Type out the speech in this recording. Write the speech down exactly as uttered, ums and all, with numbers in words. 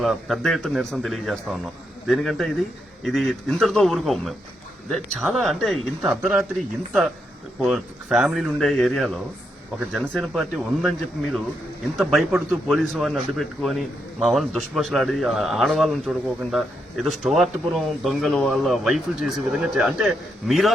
పెద్ద ఎత్తున నిరసన తెలియజేస్తా ఉన్నాం. దేనికంటే ఇది ఇది ఇంతటితో ఊరుకోము మేము. ఇదే చాలా అంటే ఇంత అర్ధరాత్రి ఇంత పో- ఫ్యామిలీలు ఉండే ఏరియాలో ఒక జనసేన పార్టీ ఉందని చెప్పి మీరు ఇంత భయపడుతూ పోలీసు వారిని అడ్డు పెట్టుకొని మా వాళ్ళని దుష్భాషలాడి ఆ ఆడవాళ్ళని చూడుకోకుండా ఏదో స్టువర్టుపురం దొంగలు వాళ్ళ వైఫులు చేసే విధంగా చే- అంటే మీరా.